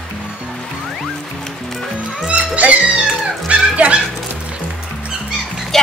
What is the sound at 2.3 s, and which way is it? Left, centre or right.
Music, right.